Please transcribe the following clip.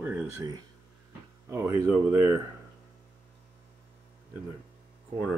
Where is he? Oh, he's over there in the corner.